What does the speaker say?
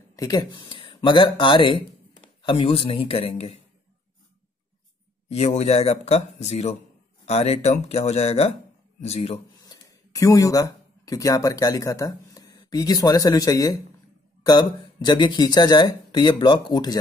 ठीक है, मगर RA हम यूज नहीं करेंगे, ये हो जाएगा आपका 0। RA term क्या हो जाएगा, 0। क्यों होगा, क्योंकि यहां पर क्या लिखा था, P की स्मॉलेस्ट वैल्यू चाहिए, कब, जब ये खींचा जाए तो ये ब्लॉक उठ जाए।